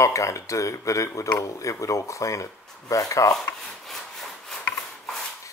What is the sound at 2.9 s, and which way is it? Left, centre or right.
Rub, left.